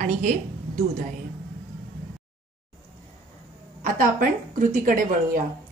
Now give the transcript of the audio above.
आणि हे दूध आहे. आता आपण कृतीकडे वळूया.